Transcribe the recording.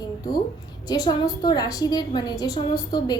কিন্তু যে সমস্ত রাশিদের, মানে যে সমস্ত।